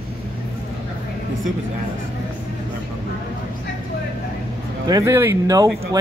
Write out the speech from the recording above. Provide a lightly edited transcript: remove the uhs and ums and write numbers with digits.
The soup is ass. I'm hungry. There's literally no flavor.